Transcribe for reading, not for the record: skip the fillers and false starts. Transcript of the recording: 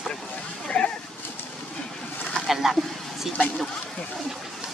កលាក់ស៊ីបាញ់លុក។